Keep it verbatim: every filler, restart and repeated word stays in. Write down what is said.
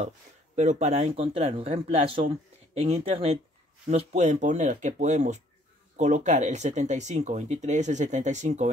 Pero para encontrar un reemplazo en internet nos pueden poner que podemos colocar el setenta y cinco veintitrés, el setenta y cinco.